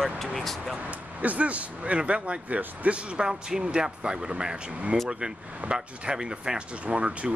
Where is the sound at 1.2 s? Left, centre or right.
Right.